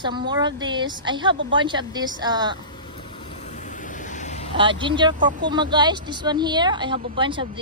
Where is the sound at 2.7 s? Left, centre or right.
Centre.